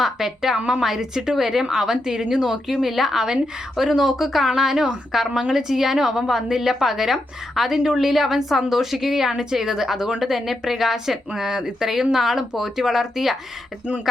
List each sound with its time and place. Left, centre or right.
0.0 s a woman's voice: centre
2.6 s a woman's voice: centre